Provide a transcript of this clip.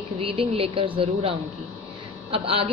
Reading लेकर ज़रूर आऊँगी। अब आगे।